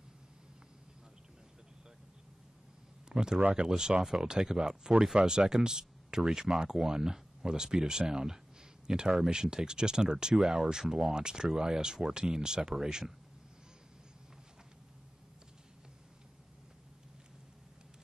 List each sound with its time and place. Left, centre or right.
3.1 s speech: centre